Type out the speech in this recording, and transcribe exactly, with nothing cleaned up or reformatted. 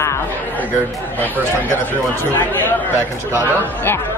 Wow. Pretty good. My first time getting a three one two back in Chicago. Yeah.